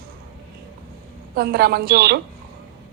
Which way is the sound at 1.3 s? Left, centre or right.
Right.